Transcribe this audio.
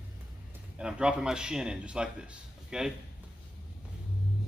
And I'm dropping my shin in just like this, okay?